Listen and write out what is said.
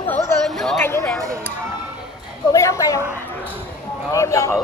Thử coi nước có cay như thế nào thì cô biết không cay không? Đó, cho thử.